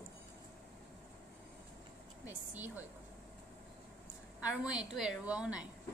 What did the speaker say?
বেছি হৈ গ'ল। আৰু মই এইটো এৰুৱাও নাই।